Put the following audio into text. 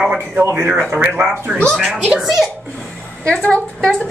Elevator at the Red Lobster in Look, you can see it. There's the rope. There's the